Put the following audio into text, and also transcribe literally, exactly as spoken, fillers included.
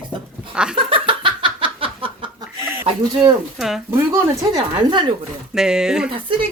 아. 아, 요즘 어. 물건은 최대한 안 사려고 그래요. 네. 왜냐면 다 쓰레기.